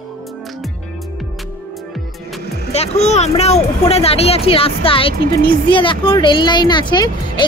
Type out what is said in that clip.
দেখো আমরা উপরে দাঁড়িয়ে আছি রাস্তায়, কিন্তু নিচ দিয়ে দেখো রেল লাইন আছে।